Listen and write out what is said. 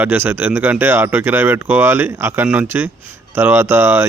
Charges అయితే. ఎందుకంటే auto కిరాయి పెట్టుకోవాలి అక్కడి నుంచి, తర్వాత.